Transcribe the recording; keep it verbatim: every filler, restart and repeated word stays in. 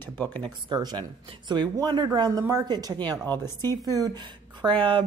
To book an excursion. So we wandered around the market, checking out all the seafood, crab,